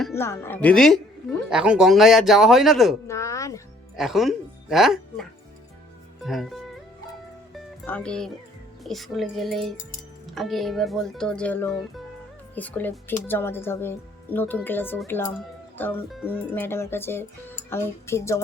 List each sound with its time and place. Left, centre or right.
0.0 s a woman's voice: centre
3.1 s a sound: centre
3.9 s speech: centre
6.2 s a woman's voice: centre
7.5 s music: centre
8.8 s a woman's voice: centre